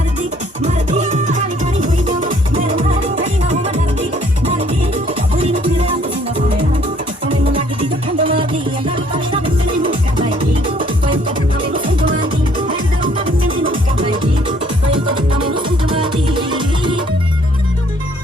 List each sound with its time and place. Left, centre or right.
0.6 s music: right
5.4 s music: right
7.3 s music: centre
15.1 s music: centre